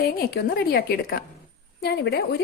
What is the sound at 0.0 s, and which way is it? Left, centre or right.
A woman's voice, left.